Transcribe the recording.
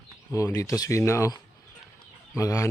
Oh, dito si Wina oh. Maghahanap.